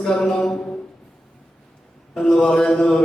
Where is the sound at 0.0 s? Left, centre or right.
Centre.